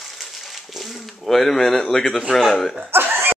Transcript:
Wait a minute, look at the front of it.